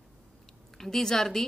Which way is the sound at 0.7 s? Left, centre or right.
Centre.